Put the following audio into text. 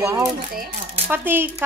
Wow. Pati.